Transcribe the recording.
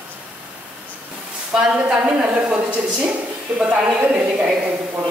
பாருங்க, தண்ணி நல்லா கொதிச்சிருச்சு. இப்போ தண்ணியில் நெல்லிக்காயை தூக்கி போடலாம்.